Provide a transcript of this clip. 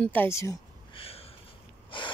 Фантазию.